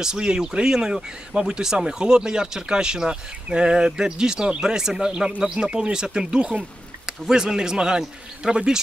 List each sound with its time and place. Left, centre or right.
0.0 s speech: centre